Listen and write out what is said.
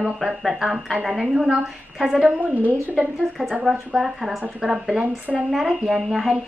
ለመቁረጥ በጣም ቀላል ነው የሚሆነው። ከዛ ደግሞ lace ኡ እንደምታዩት ከጸጉራችሁ ጋር ከራሳችሁ ጋር blend ስለሚያደርግ ያን ያህል።